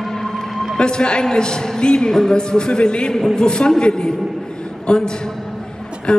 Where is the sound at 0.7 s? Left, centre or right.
Left.